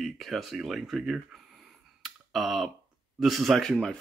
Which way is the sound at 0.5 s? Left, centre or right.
Centre.